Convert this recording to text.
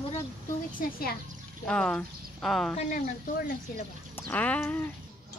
Murag 2 weeks na siya. Oh. Oh. Kanang nag-tour lang sila ba? Ah.